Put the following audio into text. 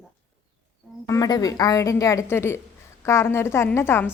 നമ്മുടെ വീടിന്റെ അടുത്തൊരു കാർന്നോർ തന്നെ.